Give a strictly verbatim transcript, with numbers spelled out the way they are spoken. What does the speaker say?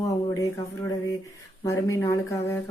அவங்களுடைய கபரோட மறுமை நாளுக்காக.